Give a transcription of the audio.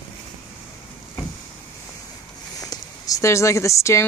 So there's a look at the steering